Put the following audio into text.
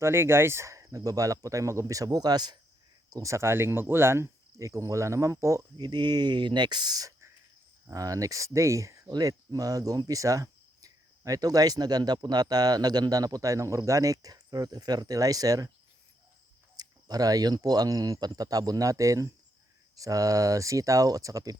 Actually guys, nagbabalak po tayo mag-umpisa bukas. Kung sakaling mag-ulan, eh kung wala naman po, hindi next day ulit mag-umpisa. Ito guys, naganda na po tayo ng organic fertilizer para yun po ang pantatabon natin sa sitaw at saka.